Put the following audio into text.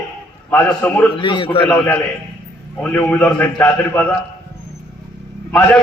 माझ्या समोरच स्कूटी लावले आले. ओनली उमेदवार साहेब, चहा तरी पाजा. माझ्या.